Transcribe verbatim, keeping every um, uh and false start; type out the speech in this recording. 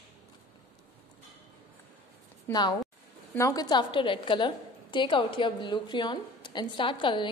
Now, now kids, after red color, take out your blue crayon and start coloring.